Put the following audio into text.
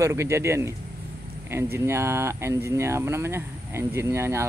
Baru kejadian nih. Engine-nya apa namanya? Engine-nya nyala.